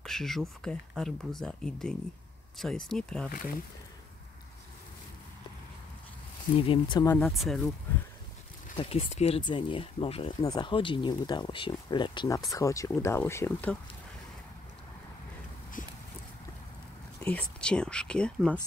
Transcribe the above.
krzyżówkę arbuza i dyni, co jest nieprawdą. Nie wiem, co ma na celu takie stwierdzenie. Może na zachodzie nie udało się, lecz na wschodzie udało się to. Jest ciężkie, ma